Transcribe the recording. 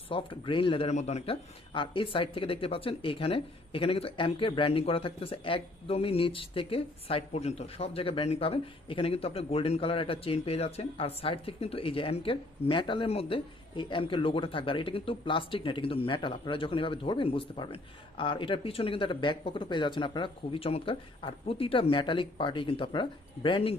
Soft grain লেদারের মধ্যে অনেকটা। আর এই সাইড থেকে দেখতে পাচ্ছেন এখানে এখানে কিন্তু এমকে ব্র্যান্ডিং করা থাকতেছে, একদমই নিচ থেকে সাইড পর্যন্ত সব জায়গায় ব্র্যান্ডিং পাবেন। এখানে কিন্তু আপনার গোল্ডেন কালার একটা চেইন পেয়ে যাচ্ছেন। আর সাইড থেকে কিন্তু এই যে এমকের মেটালের মধ্যে এই এমকে লোগোটা থাকবে। আর এটা কিন্তু প্লাস্টিক না, এটা কিন্তু মেটাল। আপনারা যখন এভাবে ধরবেন বুঝতে পারবেন। আর এটার পিছনে কিন্তু একটা ব্যাক পকেটও পেয়ে যাচ্ছেন আপনারা, খুবই চমৎকার। আর প্রতিটা মেটালিক পার্টেই কিন্তু আপনারা ব্র্যান্ডিং।